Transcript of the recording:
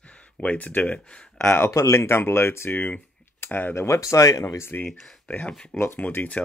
way to do it. I'll put a link down below to their website, and obviously they have lots more detail.